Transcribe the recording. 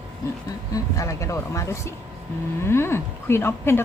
อะไรกระโดดออกมาดูสิQueen of